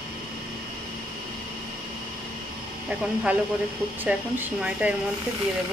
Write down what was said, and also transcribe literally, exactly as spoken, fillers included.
এখন ভালো করে ফুটছে। এখন সিমাইটা এর মধ্যে দিয়ে দেবো।